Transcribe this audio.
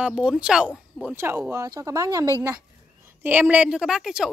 4 chậu, 4 chậu cho các bác nhà mình này. Thì em lên cho các bác cái chậu.